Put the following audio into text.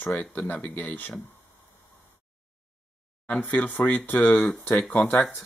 The navigation. And feel free to take contact.